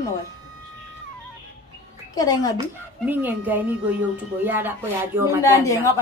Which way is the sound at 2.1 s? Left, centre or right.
Centre.